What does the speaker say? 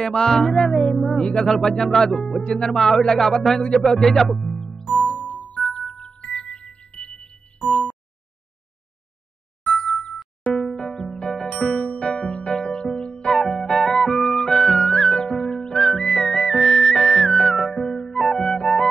నీకు అసలు పద్యం రాదు, వచ్చిందని మా ఆవిడలాగా అబద్ధం ఎందుకు చెప్పావు? చేయి చెప్పు.